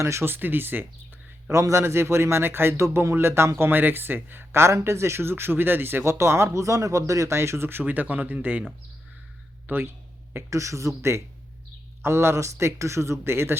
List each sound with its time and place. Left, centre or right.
0.0 s speech: right
0.3 s a man's voice: right
1.5 s a man's voice: right
6.1 s speech: right
9.6 s speech: right
10.5 s speech: right